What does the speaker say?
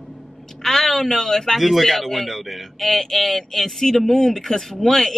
I don't know if I can look out the window then and see the moon, because for one,